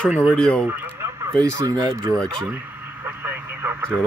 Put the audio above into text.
Turn the radio facing that direction so it